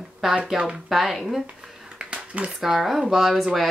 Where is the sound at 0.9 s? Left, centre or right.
Centre.